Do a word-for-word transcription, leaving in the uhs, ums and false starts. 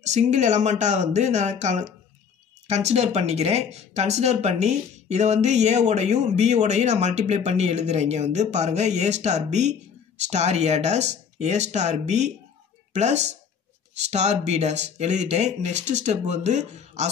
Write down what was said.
Single எலமெண்ட்டாக வந்து நான் க கன்சிடர் பண்ணிக்கிறேன். கன்சிடர் பண்ணி இதை வந்து ஏவோடையும் பியோடையும் நான் மல்டிப்ளை பண்ணி எழுதுகிறேன். இங்கே வந்து பாருங்கள், A star B star A dash, A star B plus star B dash எழுதிட்டேன். நெக்ஸ்ட் ஸ்டெப் வந்து.